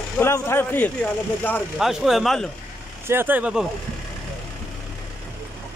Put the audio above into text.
كل عام وانت حي بخير. على بلاد العربي. عاش خويا معلم، سي طيبة بابا.